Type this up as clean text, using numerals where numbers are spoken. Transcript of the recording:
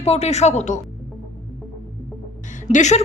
রিপোর্টে স্বাগত। দেশের।